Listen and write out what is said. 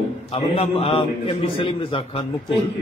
আমার নাম এমডি সেলিম রেজা খান মুকুল।